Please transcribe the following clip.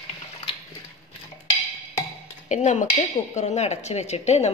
ഇനി നമുക്ക് കുക്കറൊന്ന് അടച്ച് വെച്ചിട്ട്.